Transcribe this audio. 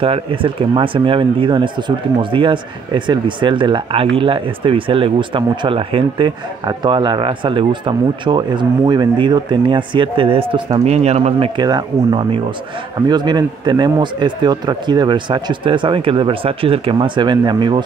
Es el que más se me ha vendido en estos últimos días, es el bisel de la águila. Este bisel le gusta mucho a la gente, a toda la raza le gusta mucho, es muy vendido. Tenía 7 de estos también, ya nomás me queda uno, amigos. Amigos, miren, tenemos este otro aquí de Versace. Ustedes saben que el de Versace es el que más se vende, amigos.